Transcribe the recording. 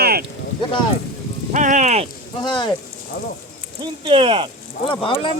61, 60, 70. ઓલા ભાવલા.